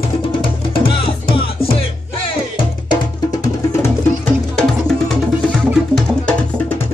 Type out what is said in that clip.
Raz, dwa, trzy, hej!